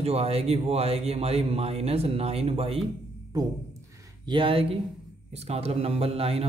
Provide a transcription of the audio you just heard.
जो आएगी वो आएगी हमारी -9/2 ये आएगी। इसका मतलब नंबर लाइन।